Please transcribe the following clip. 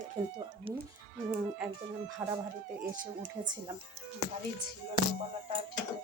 কিন্তু আমি একজন ভাড়া বাড়িতে এসে উঠেছিলাম। বাড়ি ছিল না বলাটা ঠিক।